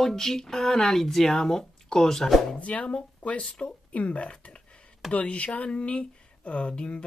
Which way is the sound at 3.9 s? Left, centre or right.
Left.